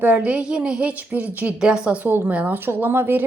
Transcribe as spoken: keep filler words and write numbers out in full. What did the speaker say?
Rəhbərliyi yenə heç bir ciddi əsası olmayan açıqlama verib.